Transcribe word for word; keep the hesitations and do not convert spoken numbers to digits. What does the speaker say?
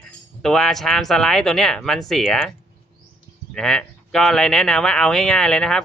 ตัวชามสไลด์ตัวเนี้ยมันเสีย นะฮะก็เลยแนะนำว่าเอาง่ายๆเลยนะครับ